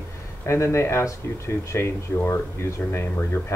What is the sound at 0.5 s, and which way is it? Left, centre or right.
Speech, left.